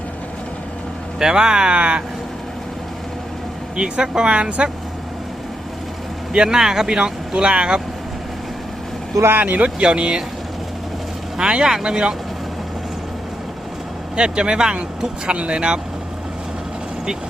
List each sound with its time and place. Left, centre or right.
1.2 s speech: centre
3.8 s speech: centre
4.3 s speech: right
6.3 s speech: centre
9.6 s speech: right
11.3 s speech: right
14.2 s speech: right